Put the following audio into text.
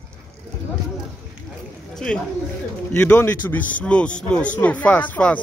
See. You don't need to be slow, slow, slow, fast, fast.